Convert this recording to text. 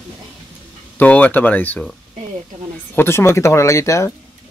তো একটা বানাইছো? এই একটা বানাইছি। কত সময় কিতা করা লাগে এটা?